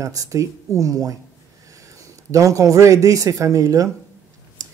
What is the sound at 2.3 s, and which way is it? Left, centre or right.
Speech, right.